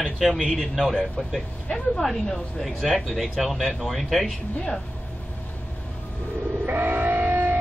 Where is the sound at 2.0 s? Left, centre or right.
Centre.